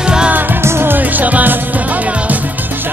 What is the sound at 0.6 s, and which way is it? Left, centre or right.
Music, right.